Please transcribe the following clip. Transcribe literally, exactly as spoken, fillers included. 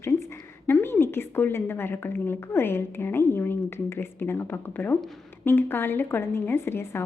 Friends, நம்ம இன்றைக்கி ஸ்கூல்லேருந்து வர குழந்தைங்களுக்கு ஒரு ஹெல்த்தியான evening drink recipe தாங்க பார்க்க போகிறோம். நீங்கள் காலையில் குழந்தைங்க சரியாக சாப்பிட.